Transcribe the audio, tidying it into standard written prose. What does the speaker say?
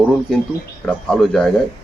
করুন, কিন্তু একটা ভালো জায়গায়।